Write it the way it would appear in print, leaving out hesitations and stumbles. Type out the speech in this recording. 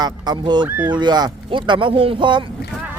ากอำเภอภูเรือ อุดตำมะฮุงพร้อม